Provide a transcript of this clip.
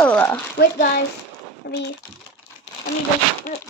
Wait, guys. Let me just.